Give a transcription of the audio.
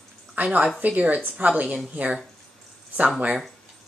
I know, I figure it's probably in here somewhere.